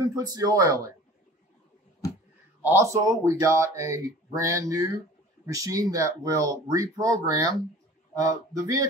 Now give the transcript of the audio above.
Puts the oil in. Also, we got a brand new machine that will reprogram the vehicle.